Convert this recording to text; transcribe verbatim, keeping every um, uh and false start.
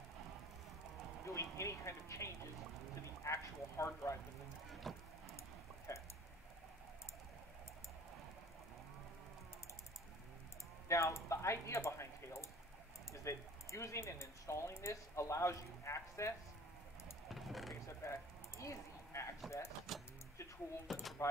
Doing any kind of changes to the actual hard drive within that computer. Okay. Now, the idea behind Tails is that using and installing this allows you access, take a step back, easy access to tools that provide